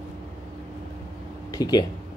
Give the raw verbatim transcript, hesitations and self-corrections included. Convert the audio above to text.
ठीक है।